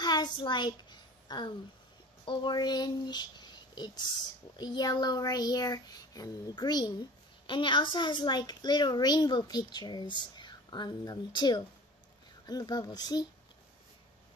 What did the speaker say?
Has like orange, it's yellow right here, and green. And it also has like little rainbow pictures on them too, on the bubble, see?